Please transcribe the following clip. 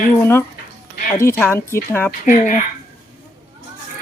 อยู่เนาะ อธิษฐานจิตหาปู่